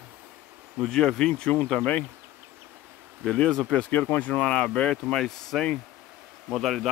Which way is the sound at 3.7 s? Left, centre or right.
Left.